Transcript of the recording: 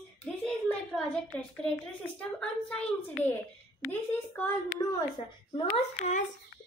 This is my project Respiratory System on Science Day. This is called nose. Nose has